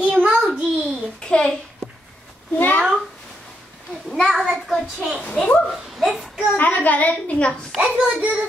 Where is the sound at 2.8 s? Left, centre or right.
Centre.